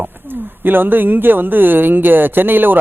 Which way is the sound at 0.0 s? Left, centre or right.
Right.